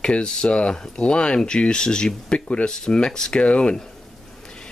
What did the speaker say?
Because lime juice is ubiquitous to Mexico, and